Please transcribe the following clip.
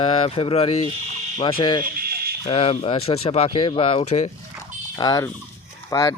ফেব্রুয়ারি মাসে সরিষা পাকে বা ওঠে। আর পাট।